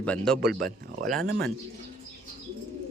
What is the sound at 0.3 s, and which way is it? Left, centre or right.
Speech, right.